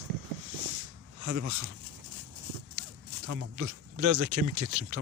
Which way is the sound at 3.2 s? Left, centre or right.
Right.